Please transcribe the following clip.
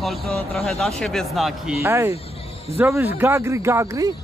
To trochę da siebie znaki. Ej, zrobisz gagri gagri?